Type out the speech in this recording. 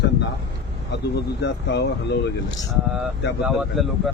त्यांना आजूबाजूच्या स्थळावर हलवलं गेलं. गावातल्या लोकांना.